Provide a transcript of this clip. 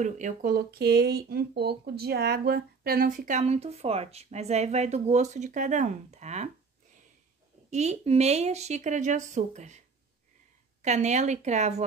Eu coloquei um pouco de água para não ficar muito forte, mas aí vai do gosto de cada um, tá? E meia xícara de açúcar. Canela e cravo.